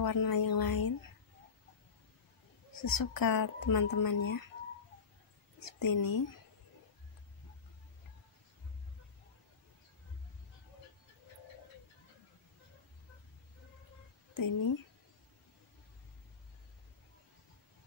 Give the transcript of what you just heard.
Warna yang lain sesuka teman-teman ya. Seperti ini. Seperti ini.